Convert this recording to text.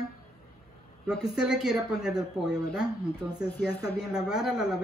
Lo que usted le quiera poner del pollo, ¿verdad? Entonces ya está bien lavada, la lavé.